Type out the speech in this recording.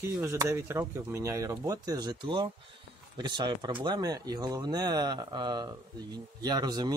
Києві вже 9 років, міняю роботи, житло, рішаю проблеми, і головне, я розумію.